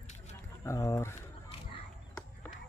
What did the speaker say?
और।